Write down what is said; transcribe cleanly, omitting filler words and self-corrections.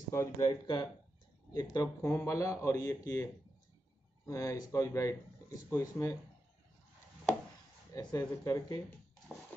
Scotch Brite का एक तरफ फोम वाला और एक ये स्कॉच ब्राइट, इसको इसमें ऐसे ऐसे करके।